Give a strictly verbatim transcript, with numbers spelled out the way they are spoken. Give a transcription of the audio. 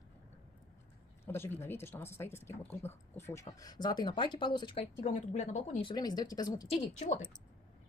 Вот даже видно, видите, что она состоит из таких вот крупных кусочков. Золотые напайки полосочкой. Тигра у меня тут гуляет на балконе и все время издает какие-то звуки. Тиги, чего ты?